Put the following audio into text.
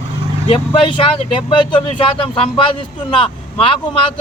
70%, 79% సంపాదిస్తున్న మాకు మాత్రం.